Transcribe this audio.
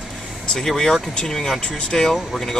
So here we are continuing on Truesdale. We're going to go